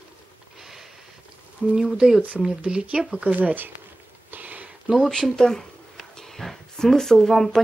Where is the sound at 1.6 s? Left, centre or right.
Centre.